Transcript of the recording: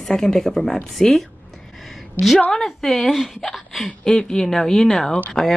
Second pickup from Etsy. Jonathan! If you know, you know. I